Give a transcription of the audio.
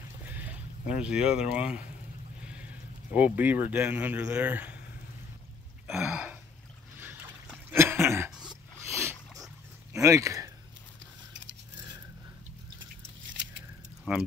There's the other one. Old beaver den under there. I think I'm